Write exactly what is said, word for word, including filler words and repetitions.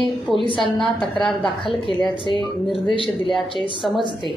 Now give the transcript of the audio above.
पोलिसांना तक्रार दाखल केल्याचे निर्देश दिल्याचे समजते.